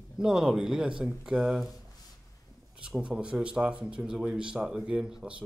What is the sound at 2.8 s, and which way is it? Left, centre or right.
Speech, centre.